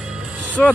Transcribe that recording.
So.